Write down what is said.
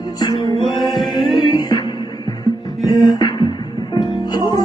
Away, yeah.